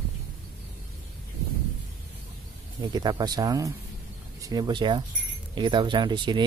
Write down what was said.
Ini kita pasang di sini bos ya. Ini kita pasang di sini.